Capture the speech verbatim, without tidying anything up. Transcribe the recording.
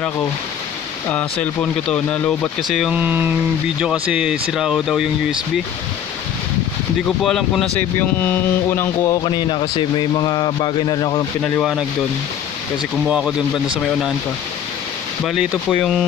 Ako, uh, cellphone ko to, nalobat kasi yung video kasi sira daw yung U S B. Hindi ko po alam kung na-save yung unang kuha ko kanina kasi may mga bagay na rin ako pinaliwanag doon. Kasi kumuha ko doon banda sa may unahan pa. Bali ito po yung